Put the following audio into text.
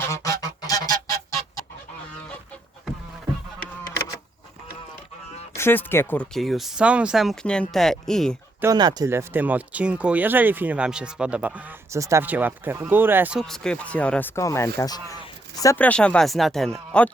Wszystkie kurki już są zamknięte i to na tyle w tym odcinku. Jeżeli film Wam się spodobał, zostawcie łapkę w górę, subskrypcję oraz komentarz. Zapraszam Was na ten odcinek.